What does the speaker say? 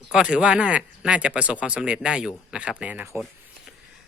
ก็ถือว่าน่าจะประสบความสำเร็จได้อยู่นะครับในอนาคต